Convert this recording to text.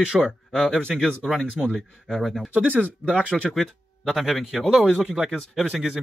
Sure, everything is running smoothly right now. So this is the actual circuit that I'm having here. Although it's looking like everything is in